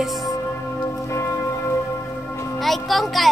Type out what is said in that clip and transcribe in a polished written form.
はい、今回。